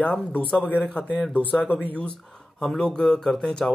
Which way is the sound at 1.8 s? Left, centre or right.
Left.